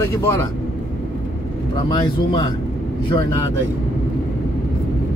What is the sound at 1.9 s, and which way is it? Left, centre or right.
Speech, centre.